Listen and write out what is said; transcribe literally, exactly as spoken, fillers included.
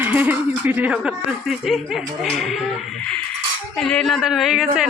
Video করতেছি। এই যে এনাদের হয়ে গেছে।